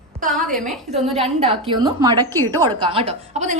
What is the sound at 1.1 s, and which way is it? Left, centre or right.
A woman's voice, centre.